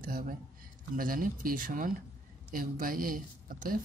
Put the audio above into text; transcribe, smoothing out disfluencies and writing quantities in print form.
হবে। আমরা জানি পি সমান এফ বাই এ, অতএব।